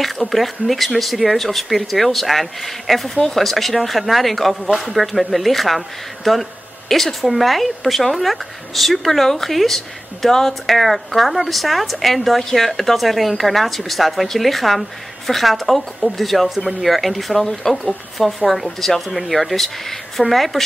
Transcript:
Echt oprecht niks mysterieus of spiritueels aan. En vervolgens, als je dan gaat nadenken over wat gebeurt er met mijn lichaam, dan is het voor mij persoonlijk super logisch dat er karma bestaat en dat er reïncarnatie bestaat. Want je lichaam vergaat ook op dezelfde manier en die verandert ook van vorm op dezelfde manier. Dus voor mij